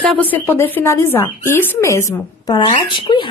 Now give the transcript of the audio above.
Pra você poder finalizar. Isso mesmo, prático e